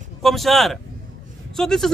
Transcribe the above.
Kwa mshahara. So this is